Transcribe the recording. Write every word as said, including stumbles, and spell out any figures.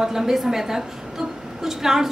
लंबे समय तक, तो कुछ प्लांट्स।